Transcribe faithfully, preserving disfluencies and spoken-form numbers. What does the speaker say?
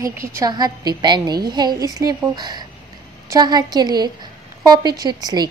है कि चाहत प्रिपेयर नहीं है, इसलिए वो चाहत के लिए कॉपी चिट्स ले।